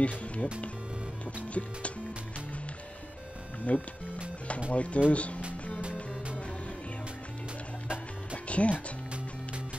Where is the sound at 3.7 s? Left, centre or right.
Left.